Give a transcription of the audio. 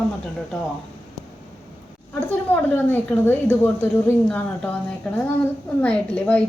വന്നിട്ടുണ്ട് കേട്ടോ. അടുത്തൊരു മോഡൽ വന്നേക്കണത് ഇതുപോലത്തെ ഒരു റിംഗ് ആണ് കേട്ടോ വന്നേക്കണത്. നന്നായിട്ടില്ലേ?